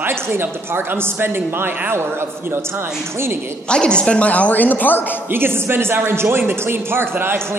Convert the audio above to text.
I clean up the park, I'm spending my hour of, time cleaning it. I get to spend my hour in the park. He gets to spend his hour enjoying the clean park that I clean.